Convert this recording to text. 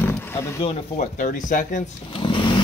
I've been doing it for what, 30 seconds?